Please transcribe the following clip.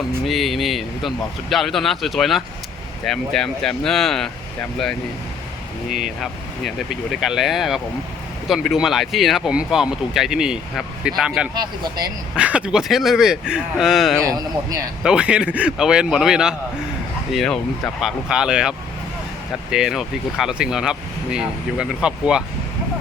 นี่นี่พี่ต้นบอกสุดยอดพี่ต้นนะสวยๆนะ แจมแจมแจมเนอะแจมเลยนี่ นี่นะครับเนี่ยได้ไปอยู่ด้วยกันแล้วครับผมพี่ต้นไปดูมาหลายที่นะครับผมก็มาถูกใจที่นี่ครับ ติดตามกัน 50กว่าเต็นท์ 50กว่าเต็นท์เลยพี่เออครับผม เนี่ยมันหมดเนี่ย ตะเวนตะเวนหมดนะพี่เนาะ นี่นะครับผมจับปากลูกค้าเลยครับ ชัดเจนครับผมที่กูดคาร์รถซิ่งแล้วนะครับ นี่อยู่กันเป็นครอบครัว